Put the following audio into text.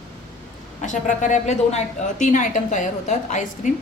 अशा प्रकारे आपले तीन आयटम तयार होतात, आईस्क्रीम.